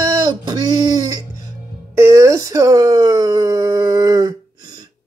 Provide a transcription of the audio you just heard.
Happy is her.